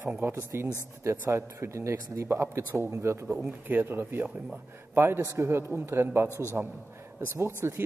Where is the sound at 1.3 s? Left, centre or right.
Right.